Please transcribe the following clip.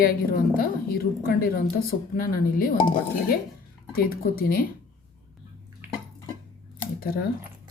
ಆಗಿರುವಂಥ ಈ ರುಬ್ಕೊಂಡಿರುವಂಥ ಸೊಪ್ಪನ್ನ ನಾನಿಲ್ಲಿ ಒಂದು ಬಟ್ಲಿಗೆ ತೆಗೆದ್ಕೋತೀನಿ ಈ ಥರ.